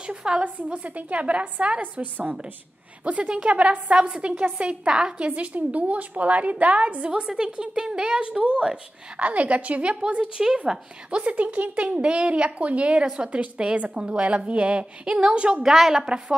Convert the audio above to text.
Fala assim, você tem que abraçar as suas sombras. Você tem que abraçar, você tem que aceitar que existem duas polaridades e você tem que entender as duas, a negativa e a positiva. Você tem que entender e acolher a sua tristeza quando ela vier e não jogar ela para fora.